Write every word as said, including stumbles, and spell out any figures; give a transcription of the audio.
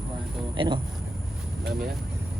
Ayun o. Dami yan.